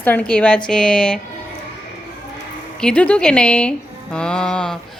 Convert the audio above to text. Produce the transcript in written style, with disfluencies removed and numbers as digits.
વાસણ કેવા છે? કીધું તું કે નહીં? હા.